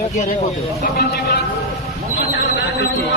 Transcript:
1171.